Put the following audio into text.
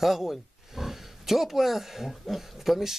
Огонь. Теплая. В помещении.